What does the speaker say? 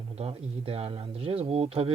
Onu da iyi değerlendireceğiz. Bu tabii.